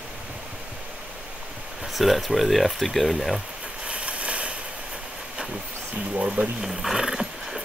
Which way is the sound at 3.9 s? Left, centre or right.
Right.